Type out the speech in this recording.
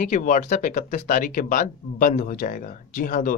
कि व्हाट्सएप 31 तारीख के बाद बंद हो जाएगा। जी हाँ दोस्तों।